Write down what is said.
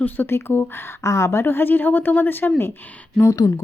সুস্থ থেকো। আবারও হাজির হব তোমাদের সামনে নতুন।